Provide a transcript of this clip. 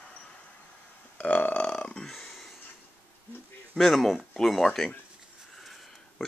Minimal glue marking.